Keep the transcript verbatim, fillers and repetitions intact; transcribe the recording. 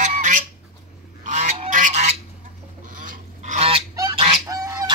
(no speech)